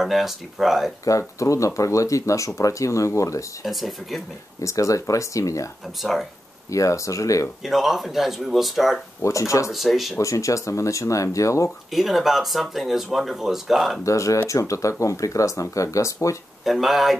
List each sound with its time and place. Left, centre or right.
0.0 s speech: centre
1.0 s speech: left
3.6 s speech: centre
4.6 s speech: left
5.9 s speech: centre
6.7 s speech: left
7.6 s speech: centre
9.2 s speech: left
9.7 s speech: centre
10.1 s speech: left
11.9 s speech: centre
14.0 s speech: left
16.6 s speech: centre